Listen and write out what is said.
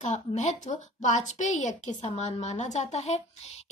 का महत्व वाजपेयी यज्ञ के समान माना जाता है।